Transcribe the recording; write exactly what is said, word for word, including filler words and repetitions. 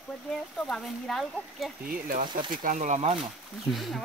Después de esto va a venir algo que... Sí, le va a estar picando la mano.